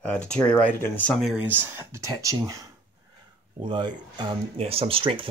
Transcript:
deteriorated and in some areas detaching, although yeah, some strength.